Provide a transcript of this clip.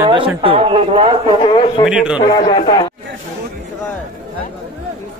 Generation 2 mini drone.